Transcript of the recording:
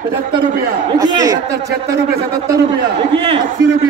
75 रुपया, 75, 76 रुपया, 77 रुपया, 80 रुपया।